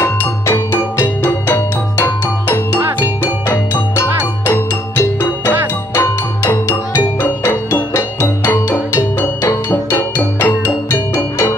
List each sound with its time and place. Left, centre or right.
0.0 s music: left
8.5 s music: left